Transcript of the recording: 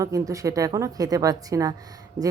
কিন্তু সেটা এখনও খেতে পাচ্ছি না। যে।